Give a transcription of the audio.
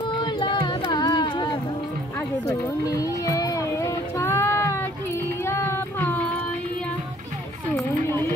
बाबू सुनिए छठिया मैया सुनिए।